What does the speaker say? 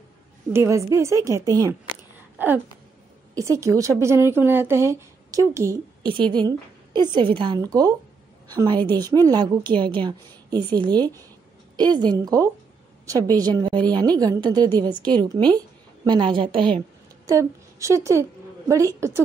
दिवस भी इसे कहते हैं। अब इसे क्यों 26 जनवरी को मनाया जाता है? क्योंकि इसी दिन इस संविधान को हमारे देश में लागू किया गया, इसीलिए इस दिन को 26 जनवरी यानी गणतंत्र दिवस के रूप में मनाया जाता है। तब क्षितिज बड़ी उत्सुक।